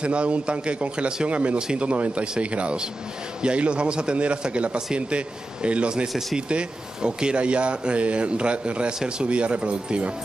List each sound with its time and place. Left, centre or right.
0.0 s a man's voice: right